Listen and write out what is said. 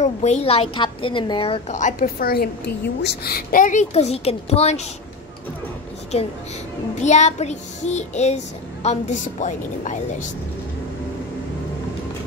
Way like Captain America. I prefer him to use better because he can punch. He can, yeah, but he is disappointing in my list.